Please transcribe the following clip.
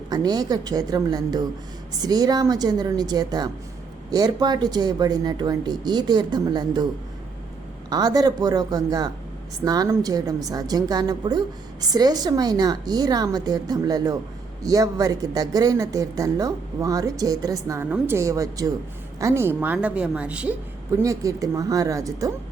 అనేక క్షేత్రములందు శ్రీరామచంద్రుని చేత ఏర్పాటు చేయబడినటువంటి ఈ తీర్థములందు ఆదరపూర్వకంగా స్నానం చేయడం సాధ్యం కానప్పుడు శ్రేష్టమైన ఈ రామతీర్థములలో ఎవ్వరికి దగ్గరైన తీర్థంలో వారు చైత్ర స్నానం చేయవచ్చు అని మాండవ్య మహర్షి పుణ్యకీర్తి మహారాజుతో.